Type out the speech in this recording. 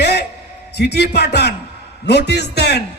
চিঠি পাঠান, নোটিশ দেন।